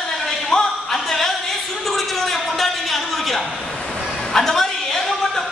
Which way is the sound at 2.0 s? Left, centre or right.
Centre.